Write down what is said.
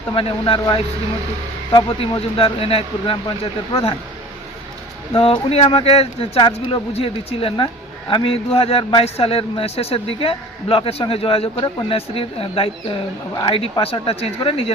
বর্তমানে ওনার ওয়াইফ শ্রীমতী তপতি মজুমদার এনায়েতপুর গ্রাম পঞ্চায়েতের প্রধান। তো উনি আমাকে চার্জগুলো বুঝিয়ে দিচ্ছিলেন না। আমি 2022 সালের শেষের দিকে ব্লকের সঙ্গে যোগাযোগ করে কন্যাশ্রীর দায়িত্ব আইডি পাসওয়ার্ডটা চেঞ্জ করে নিজের।